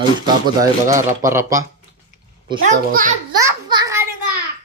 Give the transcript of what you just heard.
आयुष कापत आहे बघा, रप्पा रप्पा पुष्पा भाऊ.